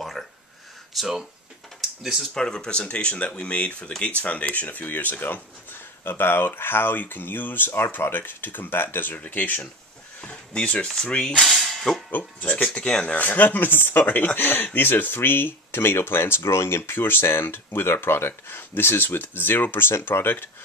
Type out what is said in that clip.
Water. So this is part of a presentation that we made for the Gates Foundation a few years ago about how you can use our product to combat desertification. These are three... Oh, just kicked the can there. I'm sorry. These are three tomato plants growing in pure sand with our product. This is with 0% product.